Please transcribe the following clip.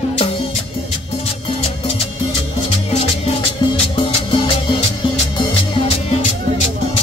(no speech)